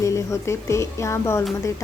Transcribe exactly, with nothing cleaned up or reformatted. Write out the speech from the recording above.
होते ते या बाउलमध्ये.